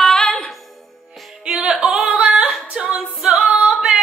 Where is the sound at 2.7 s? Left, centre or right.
Right.